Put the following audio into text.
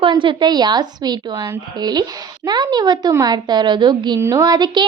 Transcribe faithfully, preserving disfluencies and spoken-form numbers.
ಅನಿಸುತ್ತೆ ಯಾವ ಸ್ವೀಟು ಅಂತ ಹೇಳಿ. ನಾನಿವತ್ತು ಮಾಡ್ತಾ ಇರೋದು ಗಿಣ್ಣು. ಅದಕ್ಕೆ.